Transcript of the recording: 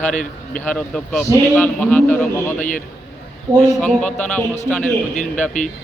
বিহার অধ্যক্ষ বোধিপাল মহাথেরো মহোদয়ের সংবর্ধনা অনুষ্ঠানের দুদিন ব্যাপী।